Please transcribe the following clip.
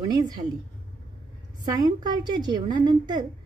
जेवणे झाली. सायंकाळच्या जेवणानंतर.